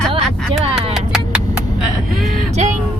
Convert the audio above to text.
좋아, 좋아. 쟁.